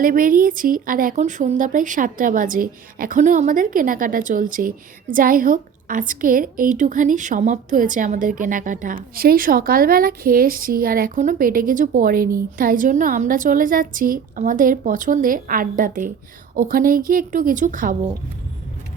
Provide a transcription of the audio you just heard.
বেরিয়েছি আর এখন সন্ধ্যা প্রায় 7টা বাজে, এখনও আমাদের কেনাকাটা চলছে। যাই হোক, আজকের এইটুখানি সমাপ্ত হয়েছে আমাদের কেনাকাটা। সেই সকালবেলা খেয়ে এসছি আর এখনও পেটে কিছু পড়েনি, তাই জন্য আমরা চলে যাচ্ছি আমাদের পছন্দের আড্ডাতে। ওখানে গিয়ে একটু কিছু খাবো।